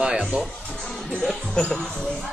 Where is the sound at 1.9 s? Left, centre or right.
Centre.